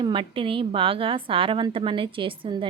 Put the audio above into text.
మట్టిని బాగా సారవంతమనేది చేస్తుంది.